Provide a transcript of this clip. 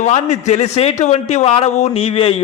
వాణ్ణి తెలిసేటువంటి వాడవు నీవే.